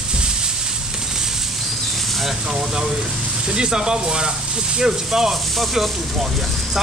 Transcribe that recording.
哎，到我到位，剩这三包无啊啦，这有一包哦，一包叫我拄破去啊。